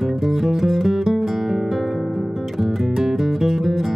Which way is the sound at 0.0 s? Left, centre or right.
Centre.